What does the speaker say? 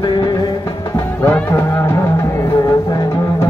وسنا۔